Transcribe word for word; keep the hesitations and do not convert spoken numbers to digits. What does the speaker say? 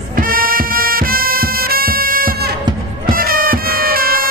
(no speech)